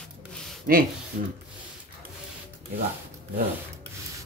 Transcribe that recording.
Nih. Ini, Pak. Tuh.